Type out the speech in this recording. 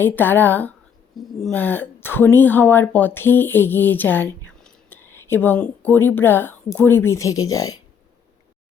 তারা ধনী হওয়ার পথেই এগিয়ে যায় এবং গরিবরা গরিবই থেকে যায়।